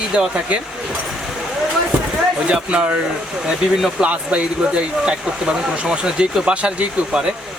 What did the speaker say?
দেওয়া থাকে, ওই যে আপনার বিভিন্ন প্লাস বা এইগুলো দিয়ে টাইট করতে পারবেন, কোনো সমস্যা নেই, যে কেউ বাসার যে কেউ পারে।